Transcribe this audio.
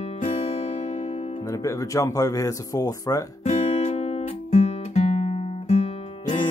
And then a bit of a jump over here to 4th fret. E,